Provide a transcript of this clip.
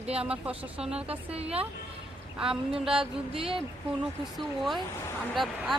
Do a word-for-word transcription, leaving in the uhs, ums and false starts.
আমার প্রশাসনের কাছে ইয়া, আমরা যদি কোনো কিছু হয় আমরা।